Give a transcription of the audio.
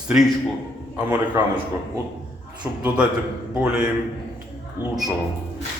Стрічку, американочку, от, щоб додати більш лучшого.